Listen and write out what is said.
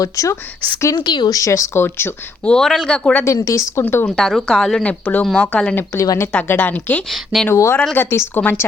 స్కిన్కి యూజ్ చేసుకోవచ్చు. ఓరల్గా కూడా దీన్ని తీసుకుంటూ ఉంటారు, కాళ్ళు నొప్పులు, మోకాళ్ళ నొప్పులు ఇవన్నీ తగ్గడానికి. నేను ఓరల్గా తీసుకోమని.